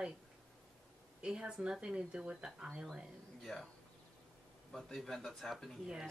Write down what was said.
Like, it has nothing to do with the island. Yeah. But the event that's happening here.